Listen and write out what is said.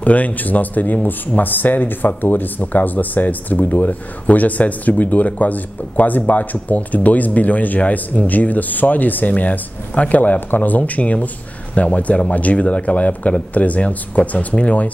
Antes nós teríamos uma série de fatores no caso da CE Distribuidora. Hoje a CE Distribuidora quase bate o ponto de 2 bilhões de reais em dívida só de ICMS. Naquela época nós não tínhamos, né? Era uma dívida daquela época, era 300, 400 milhões.